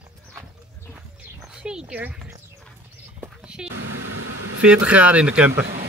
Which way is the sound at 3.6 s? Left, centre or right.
Centre.